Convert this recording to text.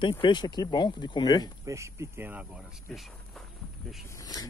Tem peixe aqui bom de comer? Tem peixe pequeno agora, peixe.